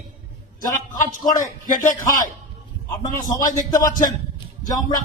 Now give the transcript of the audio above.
যারা কাজ করে খেটে খায়, আপনারা সবাই দেখতে পাচ্ছেন যে আমরা।